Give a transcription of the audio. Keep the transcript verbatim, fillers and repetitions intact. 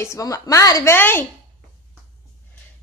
Isso, vamos lá. Mari, vem!